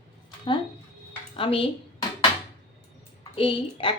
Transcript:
হ্যাঁ, আমি এই এক